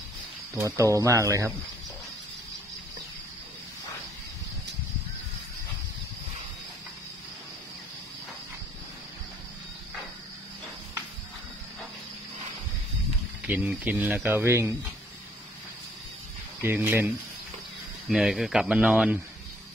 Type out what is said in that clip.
ตัวโตมากเลยครับ กินกินแล้วก็วิ่ง วิ่งเล่น เหนื่อยก็กลับมานอน